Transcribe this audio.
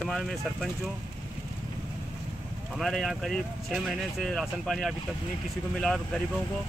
में सरपंच हूँ। हमारे यहाँ करीब 6 महीने से राशन पानी अभी तक नहीं किसी को मिला गरीबों को।